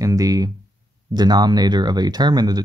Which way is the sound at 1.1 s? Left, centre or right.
Right.